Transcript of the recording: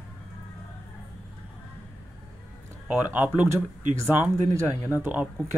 और आप लोग जब एग्ज़ाम देने जाएंगे ना तो आपको क्या